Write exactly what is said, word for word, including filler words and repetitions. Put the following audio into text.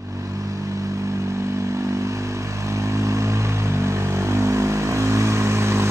(no speech)